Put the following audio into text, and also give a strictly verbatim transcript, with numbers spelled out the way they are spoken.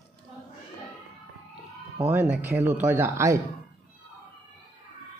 মই নেখেলো, তই যা। আই।